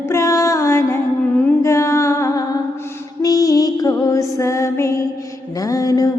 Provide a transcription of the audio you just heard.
ప్రాణంగా, నీ కోసమే నన్ను.